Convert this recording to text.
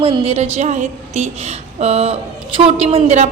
मंदिरं जी आहेत ती छोटी मंदिरं.